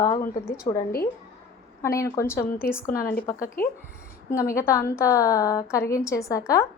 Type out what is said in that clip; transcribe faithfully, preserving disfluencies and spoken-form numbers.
బాగుంటుంది చూడండి. నేను కొంచెం తీసుకున్నానండి పక్కకి. ఇంకా మిగతా అంతా కరిగించేసాక.